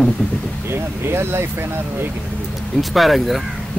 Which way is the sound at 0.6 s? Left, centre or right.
Right.